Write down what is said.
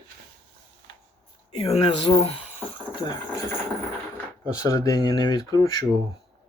І внизу, так, посередині не відкручував.